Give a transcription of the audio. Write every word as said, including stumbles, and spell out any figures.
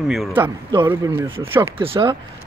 Tamam, doğru bulmuyorsunuz. Çok kısa.